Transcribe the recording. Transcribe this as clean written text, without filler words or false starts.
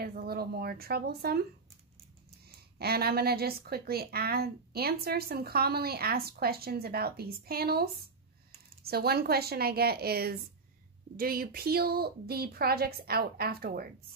Is a little more troublesome. And I'm going to just quickly answer some commonly asked questions about these panels. So one question I get is, do you peel the projects out afterwards?